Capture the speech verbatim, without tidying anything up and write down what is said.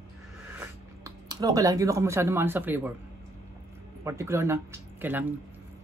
Pero okay lang, hindi na ako masyado maano sa flavor. Particular na kailangan.